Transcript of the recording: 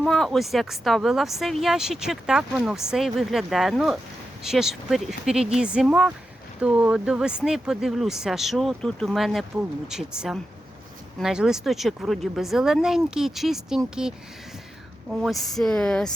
Ось як ставила все в ящичок, так воно все і виглядає. Ну, ще ж впереді зима, то до весни подивлюся, що тут у мене вийде. Листочок вроді би зелененький, чистенький. Ось.